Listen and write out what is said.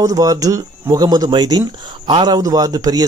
Ward Mohammed Maideen, 6வது ward பெரிய.